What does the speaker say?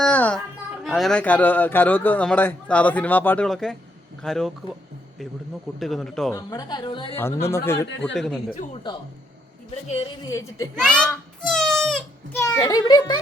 അങ്ങനെ കരോക്ക് നമ്മുടെ സാധാ സിനിമാ പാട്ടുകളൊക്കെ കരോക്ക് എവിടുന്നോ കൊട്ടേക്കുന്നുണ്ട് കേട്ടോ. അങ്ങന്നൊക്കെ കൊട്ടേക്കുന്നുണ്ട്. ഇവിടെ കേറി വിചാരിച്ചിട്ട്.